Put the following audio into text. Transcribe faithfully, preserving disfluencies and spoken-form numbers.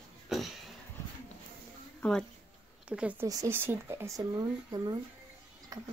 I want to get this. You see, it's the moon, the moon.